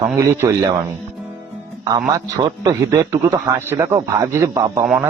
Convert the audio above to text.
সঙ্গে নিয়ে চললাম আমি। আমার ছোট্ট হৃদয়ের টুকরো তো হাসছে দেখো, ভাবছি যে বাবা মনে হয়।